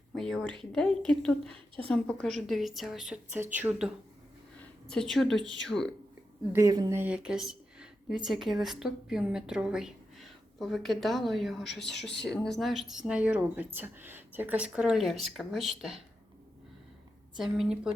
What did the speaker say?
Мої орхідейки тут. Зараз вам покажу, дивіться, ось це чудо. Це чудо дивне якесь. Дивіться, який листок півметровий. Повикидало його, щось, не знаю, що з нею робиться. Це якась королевська, бачите? Це мені.